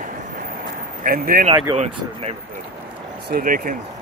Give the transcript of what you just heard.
And then I go into the neighborhood so they can.